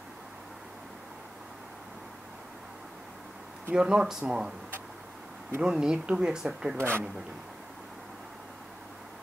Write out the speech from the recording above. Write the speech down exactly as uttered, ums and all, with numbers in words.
You are not small. You don't need to be accepted by anybody.